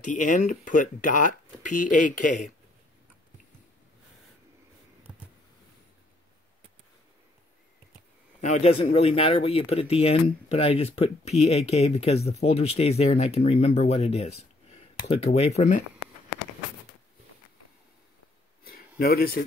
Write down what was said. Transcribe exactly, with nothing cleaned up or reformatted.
At the end, put dot P A K. Now it doesn't really matter what you put at the end, but I just put P A K because the folder stays there and I can remember what it is. Click away from it. Notice it.